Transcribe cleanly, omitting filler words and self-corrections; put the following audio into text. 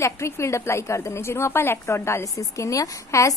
Electric field apply کر دیندے، جیہنوں آپاں الیکٹروڈائلیسس کہندے آ۔ ہیز۔